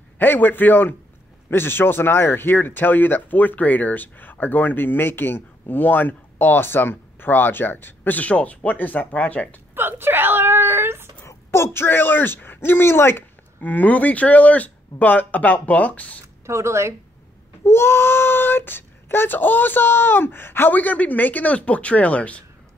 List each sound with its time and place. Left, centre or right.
0.2 s speech: left
9.8 s wail: right
11.2 s speech: left; by 16.2 s centre
16.4 s speech: right
17.6 s speech: left